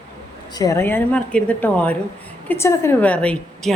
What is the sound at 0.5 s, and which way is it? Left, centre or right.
A woman's voice, centre.